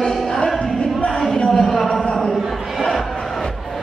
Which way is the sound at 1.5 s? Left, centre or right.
Centre.